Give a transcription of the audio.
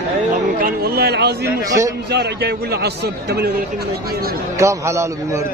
كان والله العظيم من خشم مزارع جاي يقول له على الصبح 38 كم حلاله بما؟